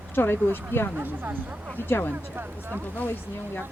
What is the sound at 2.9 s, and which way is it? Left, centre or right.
Speech, left.